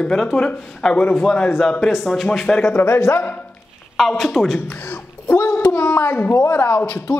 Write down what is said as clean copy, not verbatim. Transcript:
Temperatura. Agora eu vou analisar a pressão atmosférica através da altitude. Quanto maior a altitude,